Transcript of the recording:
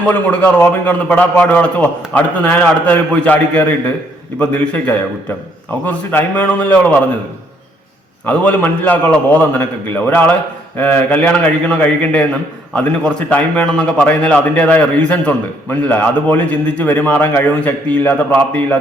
പോലും കൊടുക്കാൻ റോബിൻ കിടന്ന് പെടാപ്പാട് അടച്ചു അടുത്ത നേരെ അടുത്ത പോയി ചാടി കയറിയിട്ട് ഇപ്പൊ ദിൽഷയ്ക്കായ കുറ്റം. അവൾക്ക് കുറച്ച് ടൈം വേണമെന്നല്ലേ അവള് പറഞ്ഞത്. അതുപോലെ മനസ്സിലാക്കാനുള്ള ബോധം നിനക്കൊക്കില്ല. ഒരാളെ കല്യാണം കഴിക്കണോ കഴിക്കണ്ടേന്നും അതിന് കുറച്ച് ടൈം വേണമെന്നൊക്കെ പറയുന്നതിൽ അതിന്റെതായ റീസൺസ് ഉണ്ട്, മനസ്സിലായി? അതുപോലും ചിന്തിച്ച് പെരുമാറാൻ കഴിവും ശക്തിയില്ലാത്ത പ്രാപ്തിയില്ലാത്ത.